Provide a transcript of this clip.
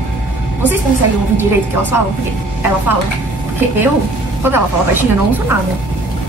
Vocês conseguem ouvir direito o que elas falam? Porque ela fala? Porque eu, quando ela fala baixinho, eu não ouço nada.